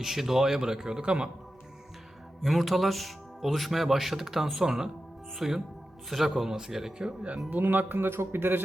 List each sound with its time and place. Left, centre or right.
0.0 s a man's voice: centre
2.4 s a man's voice: centre
7.5 s a man's voice: right